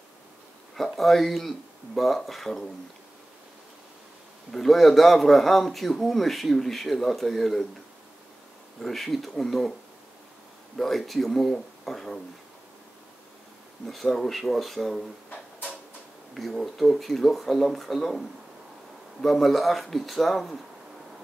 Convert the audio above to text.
האיל בא אחרון. ולא ידע אברהם כי הוא משיב לשאלת הילד, ראשית אונו, בעת יומו ערב. נשא ראשו הסב, בראותו כי לא חלם חלום, והמלאך ניצב.